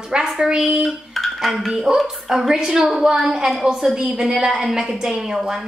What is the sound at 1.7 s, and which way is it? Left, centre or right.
A woman's voice, centre.